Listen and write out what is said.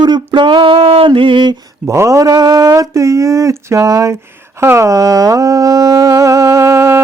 প্রাণে ভরাতে চায়। হা।